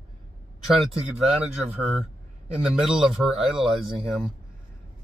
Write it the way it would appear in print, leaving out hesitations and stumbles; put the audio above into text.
Trying to take advantage of her in the middle of her idolizing him.